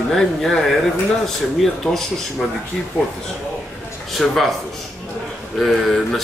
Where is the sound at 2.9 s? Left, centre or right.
Right.